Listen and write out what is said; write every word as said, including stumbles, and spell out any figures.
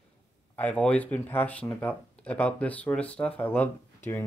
I've always been passionate about, about this sort of stuff. I love doing